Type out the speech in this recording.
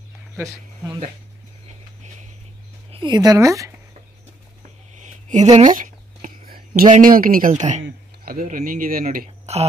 Bus ಮುಂದೆ. इधर में ज्वाइनिंग होके निकलता है। ಅದು ರನ್ನಿಂಗ್ ಇದೆ ನೋಡಿ.